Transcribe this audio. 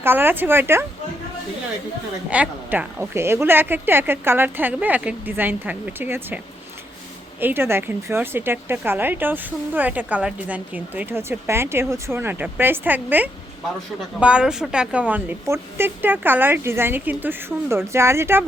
Colour আছে কয়টা? একটা। ওকে, এগুলো এক একটা এক এক কালার থাকবে, এক এক ডিজাইন থাকবে, ঠিক আছে। এইটা দেখেন ভিউয়ার্স, এটা একটা কালার, এটাও সুন্দর একটা কালার ডিজাইন কিন্তু। এটা হচ্ছে প্যান্ট, এ হচ্ছে ওড়নাটা। প্রাইস থাকবে 1200 টাকা। 1200 টাকা অনলি। প্রত্যেকটা কালার ডিজাইনে কিন্তু সুন্দর, যার যেটা।